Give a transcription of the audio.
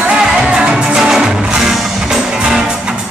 (no speech)